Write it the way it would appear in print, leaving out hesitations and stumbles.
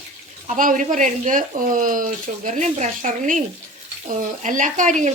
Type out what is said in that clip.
അപ്പോൾ അവർ പറയുന്നത് ഷുഗറിനും പ്രഷറിനെയും എല്ലാ കാര്യങ്ങൾക്കും.